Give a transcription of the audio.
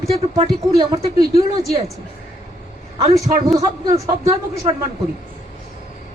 তো একটা পার্টি করি, আমার তো একটা ইডিওলজি আছে। আমি সব ধর্মকে সম্মান করি।